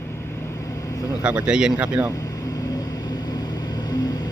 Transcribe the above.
สนุกครับกับใจเย็นครับพี่น้อง